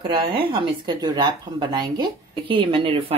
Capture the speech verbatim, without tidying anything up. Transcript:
रहा है, हम इसका जो रैप हम बनाएंगे, देखिए ये मैंने रिफाइंड।